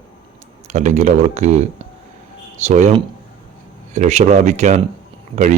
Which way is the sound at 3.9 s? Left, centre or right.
Right.